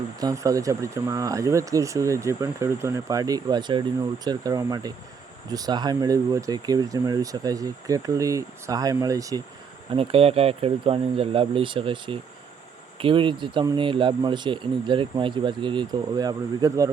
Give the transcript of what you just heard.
બધાનું સ્વાગત છે આપણી ચેનલમાં. આજે વાત કરીશું કે જે પણ ખેડૂતોને પાડી વાછરડીનો ઉછેર કરવા માટે જો સહાય મેળવવી હોય તો એ કેવી રીતે મેળવી શકાય છે, કેટલી સહાય મળે છે અને કયા કયા ખેડૂતો આની અંદર લાભ લઈ શકે છે, કેવી રીતે તમને લાભ મળશે એની દરેક માહિતી વાત કરીએ. તો હવે આપણે વિગતવાર.